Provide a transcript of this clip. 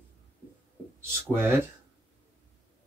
squared.